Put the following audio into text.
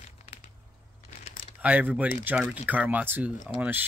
Hi everybody, John Ricky Karamatsu. I want to